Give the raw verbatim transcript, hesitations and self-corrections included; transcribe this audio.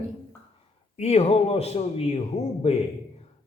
І голосові губи.